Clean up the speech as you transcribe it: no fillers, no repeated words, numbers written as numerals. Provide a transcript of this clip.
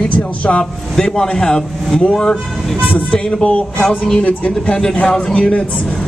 Retail shop. They want to have more sustainable housing units, independent housing units.